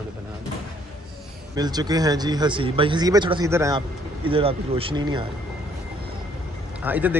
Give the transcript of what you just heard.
मिल चुके हैं जी हसीब भाई। हसीब भाई थोड़ा सा इधर आए आप, इधर आपकी रोशनी नहीं आ रही। हाँ इधर।